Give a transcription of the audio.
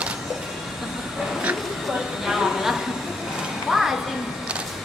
ยาวออกไปแล้ว ว่าจริง